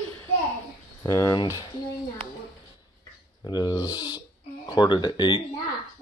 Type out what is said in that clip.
And it is 7:45.